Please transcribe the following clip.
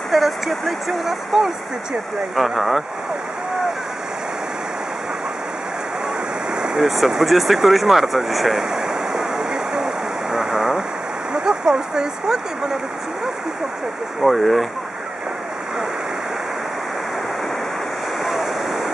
Teraz cieplej, czy u nas w Polsce cieplej? Aha. Jeszcze 20 któryś marca dzisiaj. 28. Aha. No to w Polsce jest chłodniej, bo nawet przymrozki są przecież. Ojej.